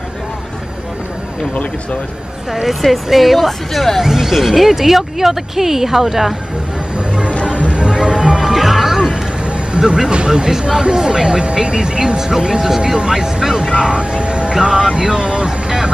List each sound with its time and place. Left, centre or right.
1.5 s speech: left
2.5 s speech: centre
4.0 s speech: centre
7.7 s music: right
8.4 s music: centre
9.8 s speech: centre
14.5 s vehicle: centre